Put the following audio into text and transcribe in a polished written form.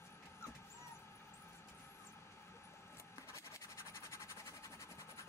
(no speech)